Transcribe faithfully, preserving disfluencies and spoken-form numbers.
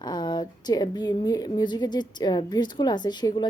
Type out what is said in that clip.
মিউজিকের যে বিটসগুলো আছে সেগুলো।